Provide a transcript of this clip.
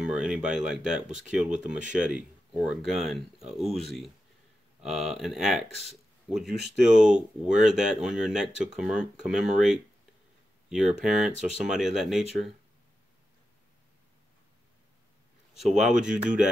Or anybody like that was killed with a machete or a gun, a Uzi, an axe, would you still wear that on your neck to commemorate your parents or somebody of that nature? So why would you do that?